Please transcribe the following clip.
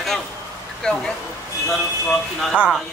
क्या हो गया? इधर थोड़ा किनारे। हाँ।